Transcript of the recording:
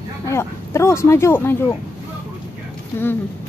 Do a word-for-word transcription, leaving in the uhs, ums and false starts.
Ayo, terus maju, maju. Hmm.